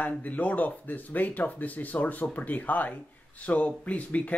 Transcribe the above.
And the load of this, weight of this is also pretty high. So please be careful.